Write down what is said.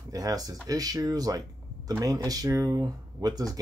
It has its issues. Like the main issue with this